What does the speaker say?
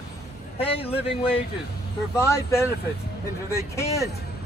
Pay living wages, provide benefits, and if they can't,